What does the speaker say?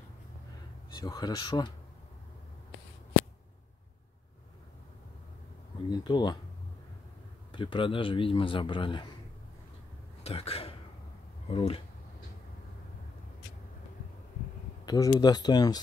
Все хорошо. Магнитола при продаже, видимо, забрали. Так, руль тоже в достойном.